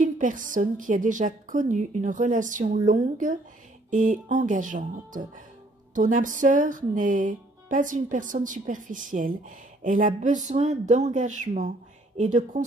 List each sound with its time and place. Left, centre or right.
0.0 s speech: right